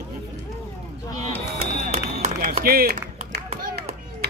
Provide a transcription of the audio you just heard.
You got scared.